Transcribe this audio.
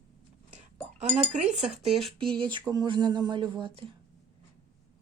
А на крильцях теж пір'ячко можна намалювати.